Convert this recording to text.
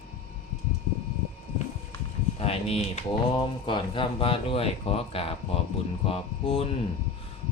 ท้ายนี้ผมก่อนข้ามบ้านด้วยขอกราบขอบบุญขอบคุณ